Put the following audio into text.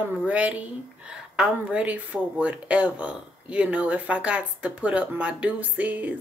I'm ready. I'm ready for whatever. You know, if I got to put up my deuces.